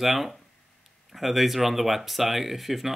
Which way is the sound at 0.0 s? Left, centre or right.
Centre.